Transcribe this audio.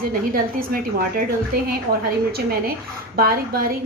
नहीं डलती, इसमें टमाटर डलते हैं। और हरी मिर्चें मैंने बारीक बारीक।